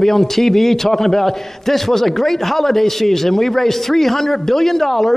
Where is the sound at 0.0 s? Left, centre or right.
Centre.